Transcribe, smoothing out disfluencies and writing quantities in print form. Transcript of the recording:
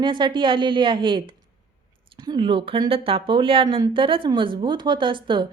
आलेले आहेत. लोखंड तापवल्यानंतरच मजबूत होत असतं.